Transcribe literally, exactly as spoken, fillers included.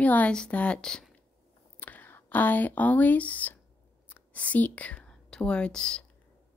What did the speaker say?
Realize that I always seek towards.